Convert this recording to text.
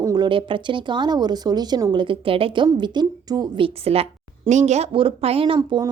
உங்களுடைய பிரச்சனைக்கான ஒரு சொல்யூஷன் உங்களுக்கு கிடைக்கும் வித்தின் 2 வீக்ஸில். நீங்கள் ஒரு பயணம் போகணும்.